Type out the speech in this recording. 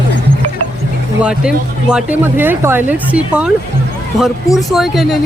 वाटेमध्ये टॉयलेट्सची पण भरपूर सोय केलेली.